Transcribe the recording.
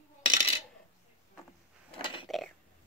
There.